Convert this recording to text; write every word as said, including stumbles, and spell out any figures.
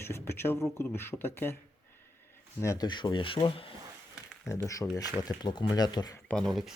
Щось пече в руку, думаю, що таке? Не дійшов я шва. Не дійшов я шва, теплоакумулятор пан Олексій.